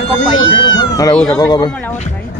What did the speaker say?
Coco ahí. No le gusta coco, pues. Como la otra ahí.